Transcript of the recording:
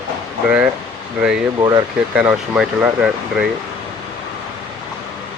Dry board ഇറക്കി വെക്കാൻ ആവശ്യമായിട്ടുള്ള ഡ്രൈ.